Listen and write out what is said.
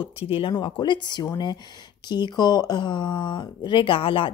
Della nuova collezione Kiko regala.